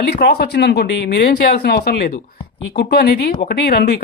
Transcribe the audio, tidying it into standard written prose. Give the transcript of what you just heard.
మళ్ళీ క్రాస్ వచ్చింది అనుకోండి, మీరేం చేయాల్సిన అవసరం లేదు. ఈ కుట్టు అనేది 1 2.